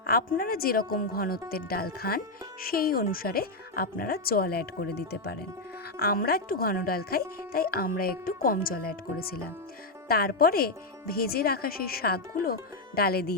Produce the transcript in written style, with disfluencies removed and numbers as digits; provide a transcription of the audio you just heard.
আপনারা যেরকম ঘনত্বের ডাল খান সেই অনুসারে আপনারা জল অ্যাড করে দিতে পারেন। আমরা একটু ঘন ডাল খাই, তাই আমরা একটু কম জল অ্যাড করেছিলাম। তারপরে ভেজে রাখা সেই শাকগুলো ডালে দিয়ে।